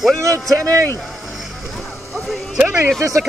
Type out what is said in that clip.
What do you think, Timmy? Timmy, is this a